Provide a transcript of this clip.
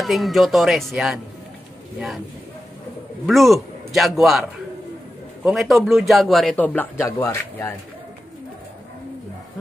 Ating Joe Torres, yan. Yan. Blue Jaguar. Kung ito Blue Jaguar, ito Black Jaguar. Yan.